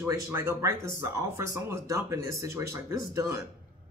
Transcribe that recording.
Like, upright, this is an offer. Someone's dumping this situation. Like, this is done.